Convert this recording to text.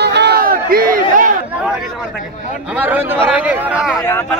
हमारे रोहित।